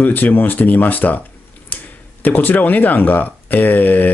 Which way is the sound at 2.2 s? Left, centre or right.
Left.